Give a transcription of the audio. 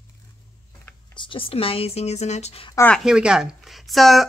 It's just amazing, isn't it? All right, here we go. So